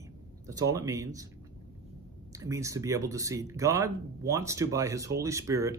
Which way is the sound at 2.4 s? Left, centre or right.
Centre.